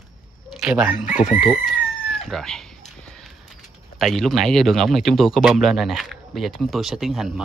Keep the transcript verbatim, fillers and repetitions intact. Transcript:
Cái van của phun thuốc. Rồi. Tại vì lúc nãy cái đường ống này chúng tôi có bơm lên rồi nè. Bây giờ chúng tôi sẽ tiến hành mở.